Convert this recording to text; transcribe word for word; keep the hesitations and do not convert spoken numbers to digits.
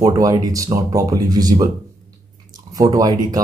Photo I D, it's not properly visible. Photo I D card.